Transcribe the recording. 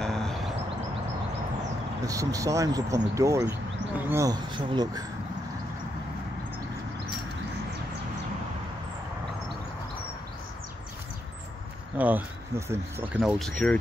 There's some signs up on the door as well. Let's have a look. Oh, nothing. It's like an old security.